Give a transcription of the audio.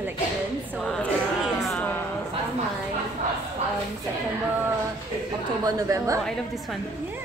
Collection. So it's actually in stores online, September, October, November. Oh, I love this one. Yeah.